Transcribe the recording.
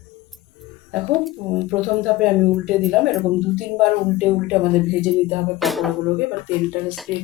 দেখো প্রথম ধাপে আমি উল্টে দিলাম। এরকম 2-3 বার উল্টে উল্টে আমাদের ভেজে নিতে হবে পকোড়াগুলোকে। এবার তেলটাকে স্প্রে।